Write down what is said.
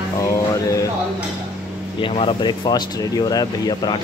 और ये हमारा ब्रेकफास्ट रेडी हो रहा है, भैया पराठे।